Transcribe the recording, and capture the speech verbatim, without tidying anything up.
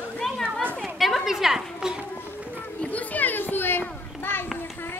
Venga, goazen. Eman pixka. Ikusi al duzue? Bai, baina.